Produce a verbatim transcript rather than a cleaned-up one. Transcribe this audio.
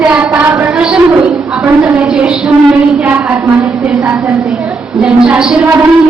ते आता प्रकाशन होईल. आपण सगळे ज्येष्ठ मंडळी इथे आहात, माहेरचे, सासरचे, ज्यांच्या आशीर्वादाने.